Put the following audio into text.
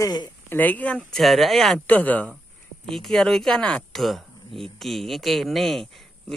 Lah iki kan jarake adoh to. Iki karo iki kan adoh. Iki kene.